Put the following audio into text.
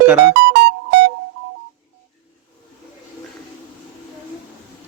करा.